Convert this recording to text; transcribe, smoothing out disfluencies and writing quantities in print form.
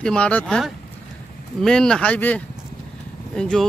इमारत है, main highway जो।